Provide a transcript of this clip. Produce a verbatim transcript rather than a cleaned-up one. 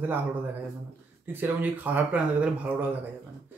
তাহলে আলোটা দেখা যাবে না। ঠিক সেরকম যদি খারাপটা না থাকে তাহলে ভালোটাও দেখা যাবে না।